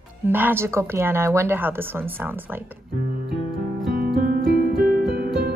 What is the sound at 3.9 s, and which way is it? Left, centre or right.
Music, right.